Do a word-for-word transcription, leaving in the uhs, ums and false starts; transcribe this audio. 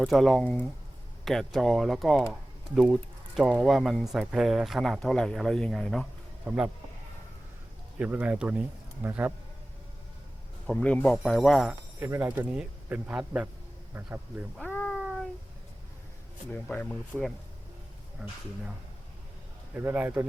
เราจะลองแกะจอแล้วก็ดูจอว่ามันใส่แพรขนาดเท่าไหร่อะไรยังไงเนาะสำหรับ เอ็ม เอส ไอ ตัวนี้นะครับ ผมลืมบอกไปว่า เอ็ม เอส ไอ ตัวนี้เป็น part แบตนะครับ ลืมอ้าย ลืมไปมือเปื้อน อ่าสีแมว เอ็ม เอส ไอ ตัวนี้